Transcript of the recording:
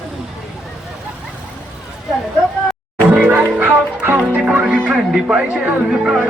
चलो, डोकं. हा हा, ती पोरगी ट्रेंडी पाहिजे, एलव्ही.